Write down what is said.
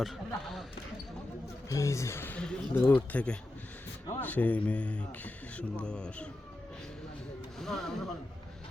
এই যে দূর থেকে সেই মেঘ সুন্দর।